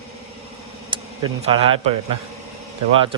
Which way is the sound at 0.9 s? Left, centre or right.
Centre.